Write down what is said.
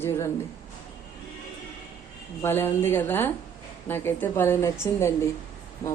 చూడండి, భలే ఉంది కదా. నాకైతే భలే నచ్చిందండి. మా